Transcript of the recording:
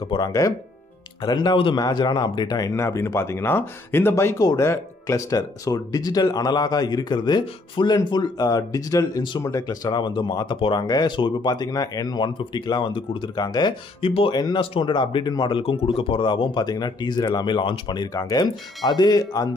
போகிறாங்க. ரெண்டாவது மேஜரான அப்டேட்டாக என்ன அப்படின்னு பார்த்தீங்கன்னா, இந்த பைக்கோட cluster, so digital அனலாகாக இருக்கிறது full and full digital instrumental கிளஸ்டராக வந்து மாற்ற போகிறாங்க. ஸோ இப்போ பார்த்தீங்கன்னா N150க்கெலாம் வந்து கொடுத்துருக்காங்க. இப்போ NS 200 updated மாடலுக்கும் கொடுக்க போகிறதாகவும் பார்த்தீங்கன்னா டீசர் எல்லாமே லான்ச் பண்ணியிருக்காங்க. அது அந்த